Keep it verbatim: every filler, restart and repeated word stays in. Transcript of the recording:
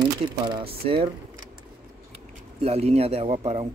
Para hacer la línea de agua para un